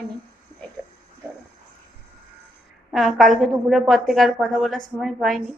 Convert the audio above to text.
এটা কালকে দুপুরের পর থেকে আর কথা বলার সময় পাইনি।